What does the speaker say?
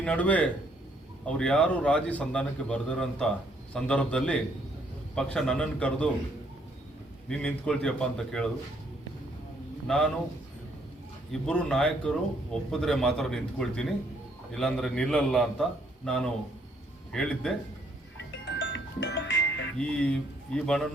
ನಡುವೆ ಅವ್ರು ಯಾರು ರಾಜಿ ಸಂಧಾನಕ್ಕೆ ಬರೆದಿರೋಂಥ ಸಂದರ್ಭದಲ್ಲಿ ಪಕ್ಷ ನನ್ನನ್ನು ಕರೆದು ನೀನು ನಿಂತ್ಕೊಳ್ತೀಯಪ್ಪ ಅಂತ ಕೇಳಿದ್ರು. ನಾನು ಇಬ್ಬರು ನಾಯಕರು ಒಪ್ಪಿದ್ರೆ ಮಾತ್ರ ನಿಂತ್ಕೊಳ್ತೀನಿ, ಇಲ್ಲಾಂದರೆ ನಿಲ್ಲಲ್ಲ ಅಂತ ನಾನು ಹೇಳಿದ್ದೆ. ಈ ಬಣ.